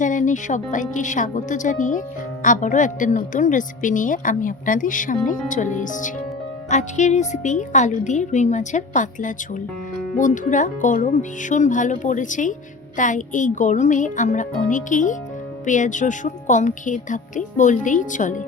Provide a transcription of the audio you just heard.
চ্যানেলে সবাইকে স্বাগত জানিয়ে আবারও একটা নতুন রেসিপি নিয়ে আমি আপনাদের সামনে চলে এসেছি। আজকের রেসিপি আলু দিয়ে রুই মাছের পাতলা ঝোল। বন্ধুরা, গরম ভীষণ ভালো পড়েছে, তাই এই গরমে আমরা অনেকেই পেঁয়াজ রসুন কম খেয়ে থাকতে বললেই চলে।